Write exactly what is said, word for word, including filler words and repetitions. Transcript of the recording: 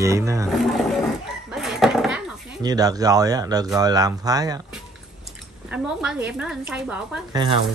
Vậy nè. Như đợt rồi á, đợt rồi làm phái á. Anh muốn bả ghẹp nó anh xay bột á. Thấy không?